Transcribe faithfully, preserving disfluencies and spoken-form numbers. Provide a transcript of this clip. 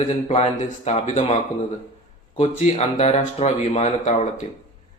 Plant സ്ഥാപിതമാക്കുന്നത് Kochi അന്താരാഷ്ട്ര വിമാനത്താവളത്തിൽ.